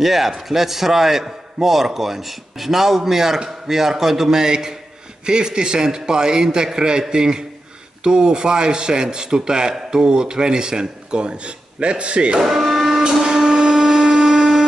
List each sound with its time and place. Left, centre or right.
0.0 s a man's voice: centre; by 12.4 s right
12.4 s printer: centre
13.2 s a sound: centre